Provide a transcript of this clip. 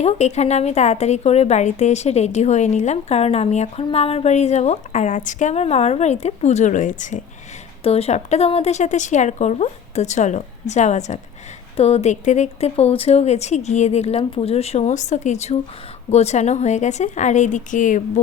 হোক, এখানে আমি তাড়াতাড়ি করে বাড়িতে এসে রেডি হয়ে নিলাম, কারণ আমি এখন মামার বাড়ি যাব আর আজকে আমার মামার বাড়িতে পুজো রয়েছে। তো সবটা তোমাদের সাথে শেয়ার করব, তো চলো যাওয়া যাক। তো দেখতে দেখতে পৌঁছেও গেছি, গিয়ে দেখলাম পুজোর সমস্ত কিছু গোছানো হয়ে গেছে। আর এইদিকে।